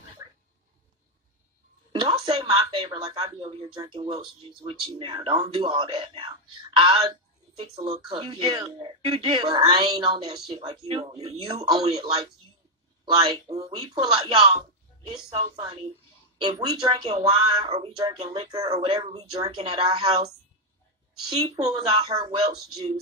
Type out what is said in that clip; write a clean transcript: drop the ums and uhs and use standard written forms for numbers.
Don't say my favorite like I be over here drinking Welch juice with you now. Don't do all that now. I fix a little cup here You do. and there. You do. But I ain't on that shit like you own it. You own it like you. Like when we pull out, y'all, it's so funny. If we drinking wine or we drinking liquor or whatever we drinking at our house, she pulls out her Welch juice.